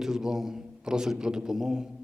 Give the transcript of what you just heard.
З Богом, просить про допомогу.